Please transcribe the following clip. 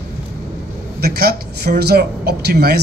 The cut further optimizes.